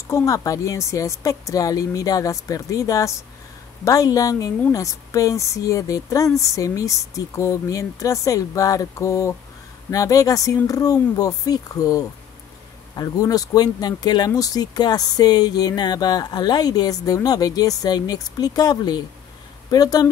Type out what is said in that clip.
Con apariencia espectral y miradas perdidas, bailan en una especie de trance místico mientras el barco navega sin rumbo fijo. Algunos cuentan que la música se llenaba al aire de una belleza inexplicable, pero también